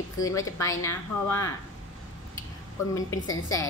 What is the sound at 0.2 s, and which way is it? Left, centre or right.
A woman's voice, centre.